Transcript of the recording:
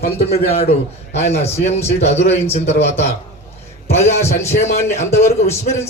19 ఆడు ఆయన CM seat అధిరోహించిన తర్వాత ప్రజా సంక్షేమాన్ని అంతవరకు విస్మరించిన.